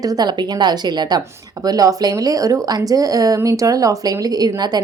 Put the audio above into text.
തിളപ്പിക്കേണ്ട ആവശ്യമില്ല കേട്ടോ. അപ്പോൾ ലോ ഫ്ലെയിമിൽ ഒരു 5 മിനിറ്റോളം ലോ ഫ്ലെയിമിൽ ഇരുന്നാൽ തന്നെ.